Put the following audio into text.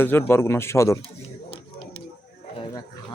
Road, Barguna Sadar.